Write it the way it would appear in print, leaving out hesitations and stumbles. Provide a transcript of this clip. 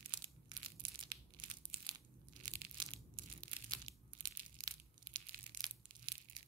(no speech)